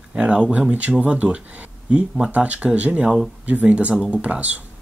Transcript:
Era algo realmente inovador e uma tática genial de vendas a longo prazo.